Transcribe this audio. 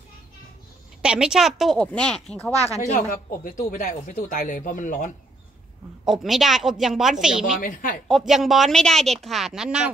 แต่ไม่ชอบตู้อบแน่ เห็นเขาว่ากันจริงไหม ไม่ชอบครับ อบในตู้ไม่ได้ อบในตู้ตายเลยเพราะมันร้อน อบไม่ได้ อบอย่างบอนสี อบอย่างบอนไม่ได้ อบอย่างบอนไม่ได้เด็ดขาดนะเน่า